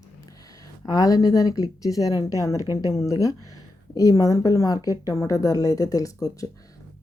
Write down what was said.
All అనే దాన్ని click చేశారంటే అందరికంటే ముందుగా ఈ మదనపల్లి మార్కెట్ టమాటా ధరలు అయితే తెలుసుకోవచ్చు.